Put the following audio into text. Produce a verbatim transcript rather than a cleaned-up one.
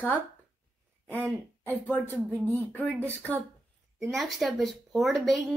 cup, and I've poured some vinegar in this cup. The next step is pour the baking